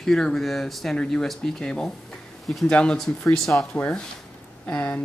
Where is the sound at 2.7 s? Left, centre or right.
Centre.